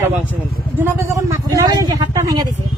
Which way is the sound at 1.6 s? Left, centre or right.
Right.